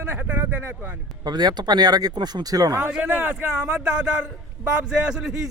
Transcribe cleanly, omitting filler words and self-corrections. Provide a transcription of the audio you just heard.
না, হেতারাও দেয় না এত পানি। বাবা, এত পানি আর আগে কোনো সময় ছিল না। আগে না, আজকে আমার দাদার বাপ যে আসলে।